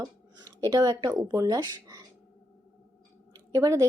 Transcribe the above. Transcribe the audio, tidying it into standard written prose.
এটাও একটা উপন্যাস। এবারে।